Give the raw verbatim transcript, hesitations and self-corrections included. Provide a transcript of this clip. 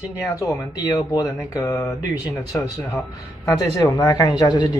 今天要做我们第二波的那个滤芯的测试哈。那这次我们来看一下，就是。